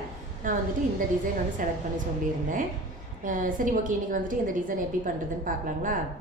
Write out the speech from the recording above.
நான் வந்துட்டு இந்த டிசைன் வந்து செலக்ட் பண்ணி சொல்லியிருந்தேன். சரி, ஓகே, இன்றைக்கி வந்துட்டு இந்த டிசைன் எப்படி பண்ணுறதுன்னு பார்க்கலாங்களா?